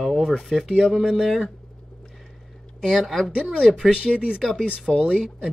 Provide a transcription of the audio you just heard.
Over 50 of them in there. And I didn't really appreciate these guppies fully.